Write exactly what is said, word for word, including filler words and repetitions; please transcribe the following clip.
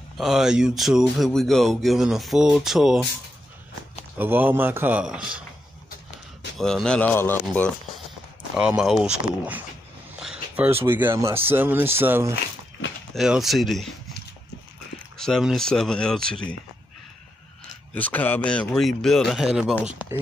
All right, YouTube, here we go, giving a full tour of all my cars. Well, not all of them, but all my old school. First, we got my seventy-seven L T D. seventy-seven L T D. This car been rebuilt. I had about